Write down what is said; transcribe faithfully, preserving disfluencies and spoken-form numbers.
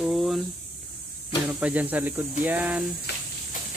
Meron pa dyan sa likod yan.